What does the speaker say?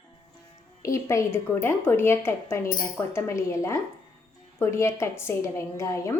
இப்போ இது கூட பொடியாக கட் பண்ணின கொத்தமல்லி இலை, பொடியாக கட் செய்த வெங்காயம்.